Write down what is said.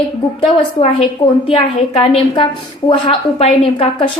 एक गुप्त वस्तू आहे, कोणती आहे का, नेमका व हा उपाय नेमका कशा